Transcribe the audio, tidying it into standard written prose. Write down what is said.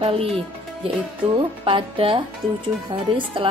Kali, yaitu pada 7 hari setelah.